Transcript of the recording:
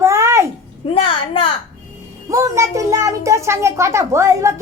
ভাই? না না। মুখ না তুললে আমি তোর সঙ্গে কথা বলবো।